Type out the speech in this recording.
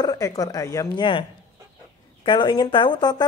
Per ekor ayamnya. Kalau ingin tahu total